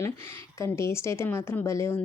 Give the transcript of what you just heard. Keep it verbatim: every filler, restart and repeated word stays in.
కానీ టేస్ట్ అయితే మాత్రం భలే ఉంది.